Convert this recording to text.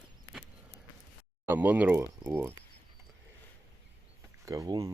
А, Монро, во. Кавун.